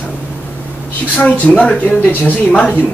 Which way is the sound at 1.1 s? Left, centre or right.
Left.